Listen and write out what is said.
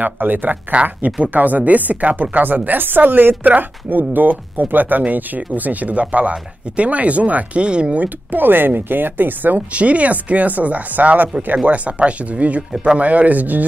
A letra K, e por causa desse K, por causa dessa letra, mudou completamente o sentido da palavra. E tem mais uma aqui e muito polêmica, hein? Atenção, tirem as crianças da sala, porque agora essa parte do vídeo é para maiores de